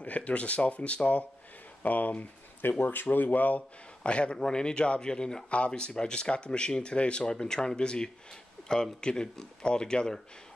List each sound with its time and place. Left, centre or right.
0.0 s speech: left
1.8 s speech: left
2.8 s speech: left
4.0 s speech: left